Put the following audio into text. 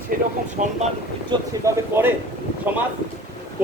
সেরকম সম্মান ইজ্জত সেভাবে করে সমাজ?